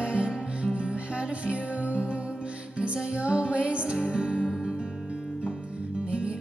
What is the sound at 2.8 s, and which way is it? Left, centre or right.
Music, right.